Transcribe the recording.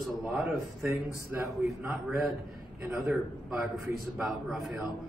A lot of things that we've not read in other biographies about Raphael.